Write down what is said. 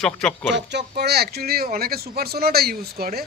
চকচক করে। চকচক করে। অ্যাকচুয়ালি অনেকে সুপার সোনাটা ইউজ করে।